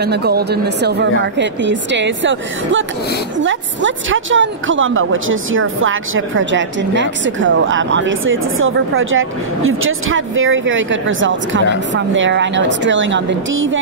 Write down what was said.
In the gold and the silver market these days. So look, let's touch on Columba, which is your flagship project in Mexico. Obviously, it's a silver project. You've just had very, very good results coming from there. I know it's drilling on the D